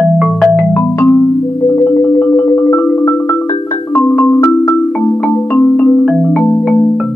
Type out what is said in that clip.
(no speech)